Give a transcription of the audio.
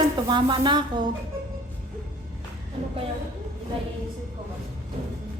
Tumama na ako. Ano kaya naiisip ko ba?